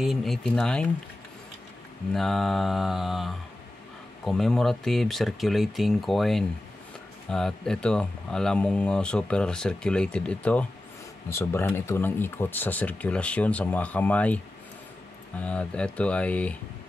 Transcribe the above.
1989 na commemorative circulating coin. At ito, alam mong super circulated ito. Sobrahan ito ng ikot sa sirkulasyon sa mga kamay. At ito ay